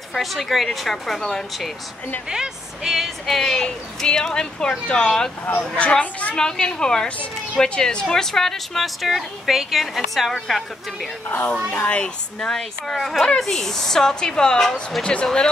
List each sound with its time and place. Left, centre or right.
0.1 s speech: centre
2.2 s speech: centre; by 6.3 s left
6.3 s speech: centre
11.2 s speech: left
11.7 s speech: left
12.4 s speech: centre
14.7 s speech: centre
15.2 s speech: centre